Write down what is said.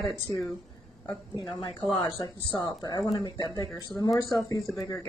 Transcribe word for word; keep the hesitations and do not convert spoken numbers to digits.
It to, uh, you know, my collage like you saw, but I want to make that bigger. So the more selfies, the bigger it gets.